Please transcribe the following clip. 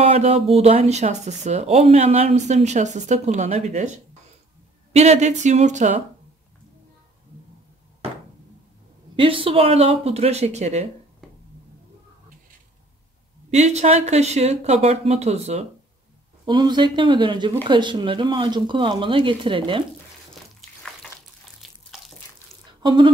Bardağı buğday nişastası, olmayanlar mısır nişastası da kullanabilir. 1 adet yumurta, 1 su bardağı pudra şekeri, 1 çay kaşığı kabartma tozu. Unumuzu eklemeden önce bu karışımları macun kıvamına getirelim. Hamurum